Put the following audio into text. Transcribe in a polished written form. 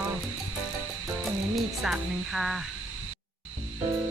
ตรงนี้มีอีกสระหนึ่งค่ะ